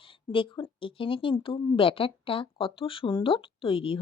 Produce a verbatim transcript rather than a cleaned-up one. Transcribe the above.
দেখুন, এখানে কিন্তু ব্যাটারটা কত সুন্দর তৈরি।